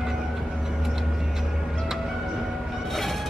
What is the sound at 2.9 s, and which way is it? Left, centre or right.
Music, centre.